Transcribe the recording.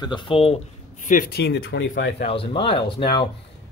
For the full 15 to 25,000 miles. Now,